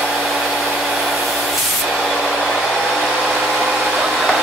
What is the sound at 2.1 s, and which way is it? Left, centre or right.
Vehicle, centre.